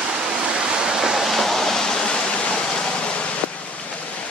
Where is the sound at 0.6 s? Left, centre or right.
Right.